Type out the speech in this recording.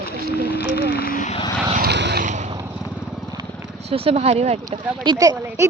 So असं भारी वाटतं इथे.